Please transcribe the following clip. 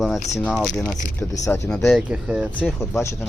Ціна 11,50. І на деяких цих, от бачите,